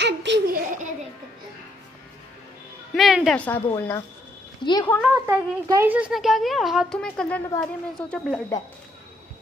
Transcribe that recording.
मैंने ऐसा बोलना, ये कौन होता है कि गाइस उसने क्या किया, हाथों में कलर लगा दिया, मैंने सोचा ब्लड है।